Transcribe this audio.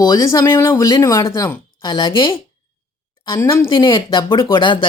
భోజన సమయంలో ఉల్లిని వాడుతున్నాం. అలాగే అన్నం తినేటప్పుడు కూడా.